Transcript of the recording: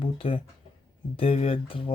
Бути 9, 2.